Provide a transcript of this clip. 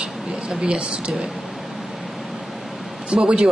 Yes, I'd be yes to do it. What would you